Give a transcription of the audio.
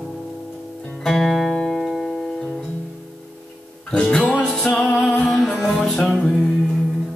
There's ghosts on the motorway.